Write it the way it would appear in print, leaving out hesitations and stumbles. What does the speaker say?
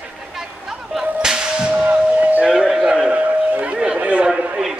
En weg zijn we. En weer van Eerwijk op 1.